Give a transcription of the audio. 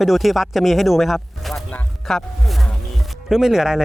ไปดูที่วัดจะมีให้ดูไหมครับ วัดนะ ครับ ไม่น่ามี หรือไม่เหลืออะไรเลย